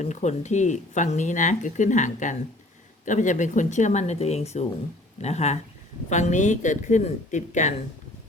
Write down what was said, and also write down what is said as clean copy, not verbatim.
เป็นคนที่ฝั่งนี้นะเกิดขึ้นห่างกัน ก็จะเป็นคนเชื่อมั่นในตัวเองสูงนะคะ ฝั่งนี้เกิดขึ้นติดกัน